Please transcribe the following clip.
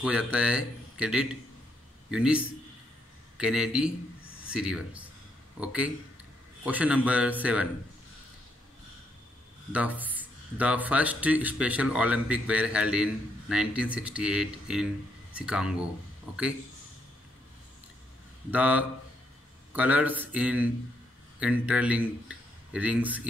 को जाता है credit Eunice Kennedy Shriver. Okay, question number 7, the first Special Olympic were held in 1968 in Chicago. Okay, the colors in interlinked rings.